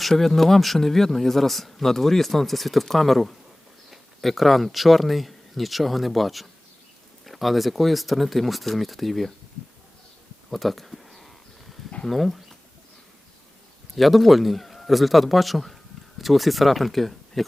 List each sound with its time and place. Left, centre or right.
0.0 s speech: centre
10.5 s a sound: centre
12.0 s speech: centre
13.9 s speech: centre